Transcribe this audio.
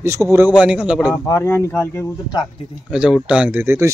इसको पूरे को बाहर निकालना पड़ेगा। हाँ, बाहर यहाँ निकाल के उधर टाक देते। अच्छा, वो टांग देते तो।